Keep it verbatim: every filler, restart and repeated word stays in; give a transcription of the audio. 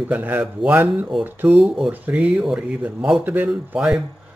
You can have one or two or three or even multiple, five.